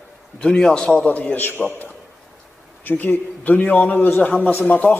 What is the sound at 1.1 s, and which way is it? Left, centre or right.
Speech, left.